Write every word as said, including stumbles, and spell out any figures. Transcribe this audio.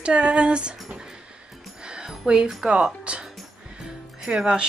Upstairs, we've got a few of our